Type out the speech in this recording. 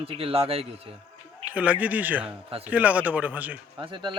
কি লাগাই গেছে। কেউ লাগিয়ে দিয়েছে? হ্যাঁ, ফাঁসি। কে লাগাতে পারে ফাঁসি? ফাঁসিটা।